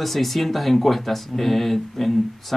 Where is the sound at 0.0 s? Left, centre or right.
Centre.